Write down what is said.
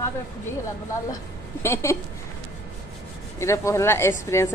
ଏଇଟା ପହଲା ଏକ୍ସପିରିଏନ୍ସ।